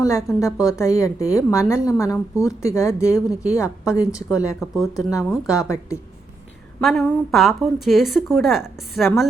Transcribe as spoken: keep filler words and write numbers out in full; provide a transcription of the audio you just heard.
లేకుండా పోతాయి అంటే మనల్ని మనం పూర్తిగా దేవునికి అప్పగించుకోలేకపోతున్నాము కాబట్టి. మనం పాపం చేసి కూడా శ్రమలు.